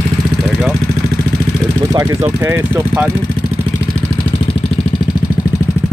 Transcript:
There you go. It looks like it's okay. It's still putting.